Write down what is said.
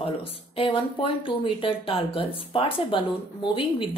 Follows. A 1.2 meter tall girl spots a balloon moving with